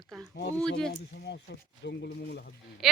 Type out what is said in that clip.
ও যে। জঙ্গল মঙ্গল হাত।